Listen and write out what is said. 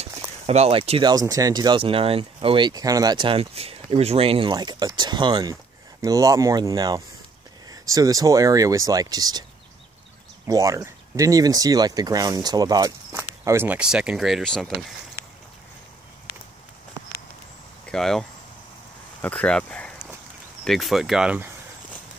About like 2010, 2009, 08, kind of that time, it was raining like a ton. I mean, a lot more than now. So this whole area was like just water. Didn't even see like the ground until about I was in like second grade or something. Kyle? Oh crap. Bigfoot got him.